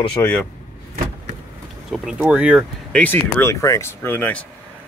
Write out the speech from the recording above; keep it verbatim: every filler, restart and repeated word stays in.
To show you. Let's open the door here. A C really cranks, really nice.